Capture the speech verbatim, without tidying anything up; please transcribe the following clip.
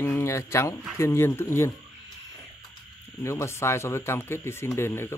Trắng thiên nhiên tự nhiên. Nếu mà sai so với cam kết thì xin đền lại gấp.